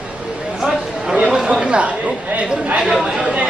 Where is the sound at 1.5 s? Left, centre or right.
Right.